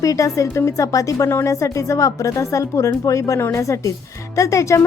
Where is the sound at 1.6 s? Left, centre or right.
Left.